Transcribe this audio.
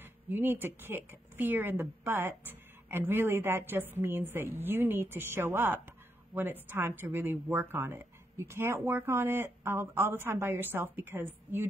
You need to kick fear in the butt, and really that just means that you need to show up when it's time to really work on it. You can't work on it all the time by yourself because you